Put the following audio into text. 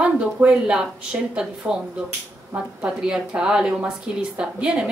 Quando quella scelta di fondo, patriarcale o maschilista, viene